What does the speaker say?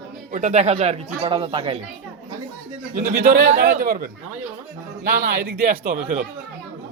ওটা দেখা যায় আর কি চিপাটা তাকাইলে, কিন্তু ভিতরে দাঁড়াইতে পারবেন না। না, এদিক দিয়ে আসতে হবে ফেরত।